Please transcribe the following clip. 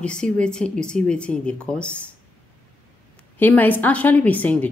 You see wetin e dey cause? He might actually be saying the